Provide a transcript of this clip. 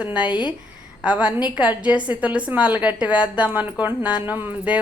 ఉన్నాయి. అవన్నీ కట్ చేసి తులసి మాల కట్టి వేద్దాం అనుకుంటున్నాను.